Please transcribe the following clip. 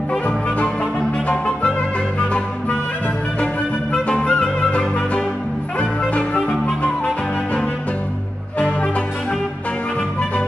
(no speech)